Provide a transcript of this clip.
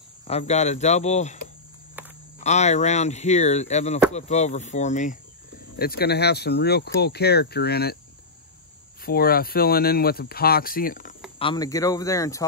I've got a double eye around here. Evan will flip over for me. It's gonna have some real cool character in it for filling in with epoxy. I'm gonna get over there and talk.